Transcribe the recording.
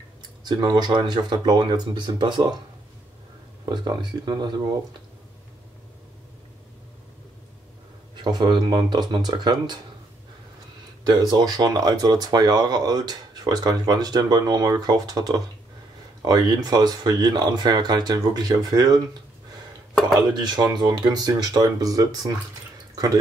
Sieht man wahrscheinlich auf der blauen jetzt ein bisschen besser. Ich weiß gar nicht, sieht man das überhaupt? Ich hoffe, dass man es erkennt. Der ist auch schon 1 oder 2 Jahre alt. Ich weiß gar nicht, wann ich den bei Norma gekauft hatte. Aber jedenfalls für jeden Anfänger kann ich den wirklich empfehlen. Für alle, die schon so einen günstigen Stein besitzen, könnt ihr